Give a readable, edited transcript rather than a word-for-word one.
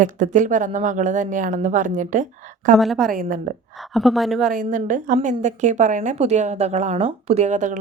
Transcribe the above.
രക്തത്തിൽ പിറന്ന മകള് തന്നെയാണെന്ന് പറഞ്ഞിട്ട് കമല പറയുന്നുണ്ട്. അപ്പോൾ മനു പറയുന്നുണ്ട്, അമ്മ എന്തൊക്കെയാണ് പറയണേ, പുതിയ കഥകളാണോ? പുതിയ കഥകൾ.